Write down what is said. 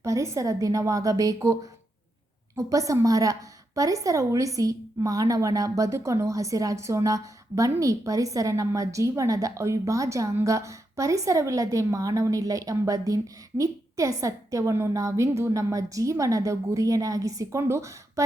ಪರಿಸರ ದಿನವಾಗಬೇಕು. ಉಪಸಂಹಾರ: ಪರಿಸರ ಉಳಿಸಿ ಮಾನವನ ಬದುಕನ್ನು ಹಸಿರಾಗಿಸೋಣ ಬನ್ನಿ. ಪರಿಸರ ನಮ್ಮ ಜೀವನದ ಅವಿಭಾಜ್ಯ ಅಂಗ. ಪರಿಸರವಿಲ್ಲದೆ ಮಾನವನಿಲ್ಲ ಎಂಬ ನಿತ್ಯ ಸತ್ಯವನ್ನು ನಾವಿಂದು ನಮ್ಮ ಜೀವನದ ಗುರಿಯನ್ನಾಗಿಸಿಕೊಂಡು.